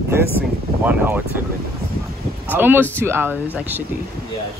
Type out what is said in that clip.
Guessing 1 hour 10 minutes. It's almost 2 hours actually. Yeah.